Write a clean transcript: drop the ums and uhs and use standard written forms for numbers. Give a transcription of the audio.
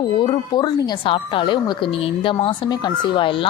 ஒரு பொருள் நீங்கள் சாப்பிட்டாலே உங்களுக்கு நீங்கள் இந்த மாதமே கன்சீவ் ஆகிடலாம்.